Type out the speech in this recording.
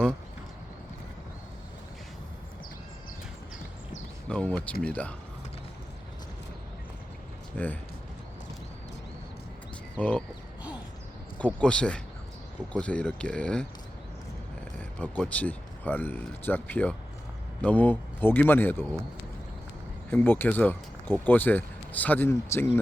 너무 멋집니다. 예. 곳곳에 이렇게 벚꽃이 활짝 피어 너무 보기만 해도 행복해서 곳곳에 사진 찍는.